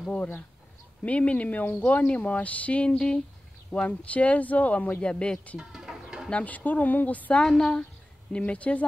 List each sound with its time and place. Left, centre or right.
1.0 s speech: centre
5.6 s music: centre
6.3 s speech: left
7.4 s a woman's voice: centre